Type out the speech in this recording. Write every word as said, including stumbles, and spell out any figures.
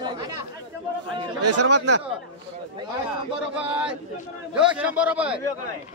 ए, शर्मात ना. शंभर रुपये, शंभर रुपये.